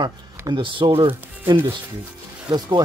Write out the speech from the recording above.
In the solar industry. Let's go